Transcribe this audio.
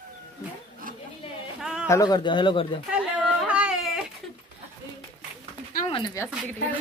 Hello କରିଦିଅ, hello କରିଦିଅ। Hello, ହାଏ। ମାନେ ବି ଆସ ଟିକେ ଟିକେ।